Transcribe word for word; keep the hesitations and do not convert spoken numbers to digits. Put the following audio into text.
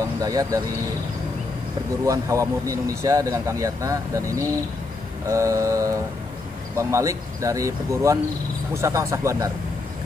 Bang Dayat dari Perguruan Hawa Murni Indonesia dengan Kang Yatna, dan ini eh, Bang Malik dari Perguruan Pusaka Syahbandar.